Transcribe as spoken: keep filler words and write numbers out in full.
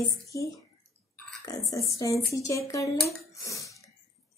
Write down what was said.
इसकी consistency check कर लें।